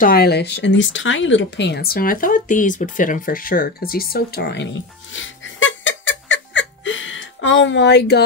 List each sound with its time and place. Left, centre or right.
0.0 s speech: left